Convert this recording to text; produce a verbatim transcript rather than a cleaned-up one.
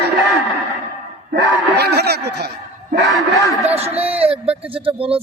বাধাটা কোথায়? এটা আসলে এক বাক্যে যেটা বলা।